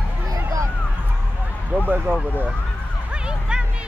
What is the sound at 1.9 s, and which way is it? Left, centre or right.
Speech, right.